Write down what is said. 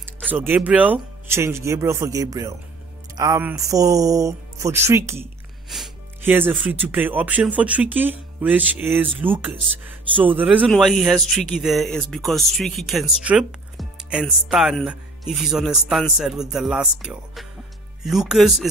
So Gabriel, change Gabriel for Gabriel. For Tricky, here's a free-to-play option for Tricky, which is Lucas. So the reason why he has Tricky there is because Tricky can strip and stun if he's on a stun set with the last skill. Lucas is